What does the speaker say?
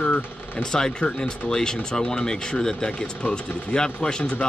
And side curtain installation, so I want to make sure that that gets posted. If you have questions about